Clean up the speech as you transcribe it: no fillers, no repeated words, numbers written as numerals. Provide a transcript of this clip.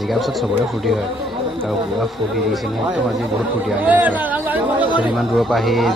জিকাৰ পিছত চবৰে ফূৰ্তি হয় আৰু পূৰা ফূৰ্তি দেখিছে নহয়, একদম আজি বহুত ফূৰ্তি আৰু ইমান দূৰৰ পৰা আহি।